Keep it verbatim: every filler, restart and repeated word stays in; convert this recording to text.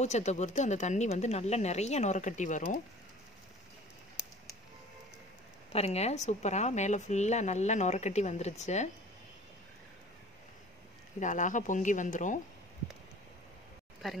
சத்தை பொறுத்து அந்த தண்ணி வந்து நல்லா நிறைய நுரக்கட்டி வரும். பாருங்கள், சூப்பராக மேலே ஃபுல்லாக நல்லா நுரக்கட்டி வந்துருச்சு. இது அழகாக பொங்கி வந்துடும். பாருங்க.